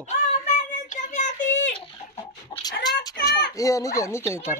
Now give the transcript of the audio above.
ये नीचे नीचे उतर।